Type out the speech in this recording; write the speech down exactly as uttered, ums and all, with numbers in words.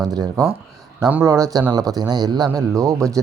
வந்துட்டு இருக்கோம். நம்மளோட சேனலில் பார்த்தீங்கன்னா எல்லாமே லோ பட்ஜெட்.